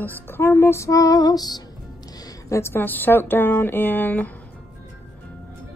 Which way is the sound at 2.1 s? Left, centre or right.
Left.